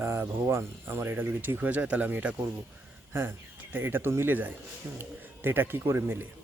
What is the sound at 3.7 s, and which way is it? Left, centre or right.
A man's voice, right.